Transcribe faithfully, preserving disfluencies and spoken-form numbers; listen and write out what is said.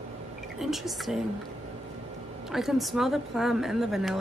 Interesting. I can smell the plum and the vanilla.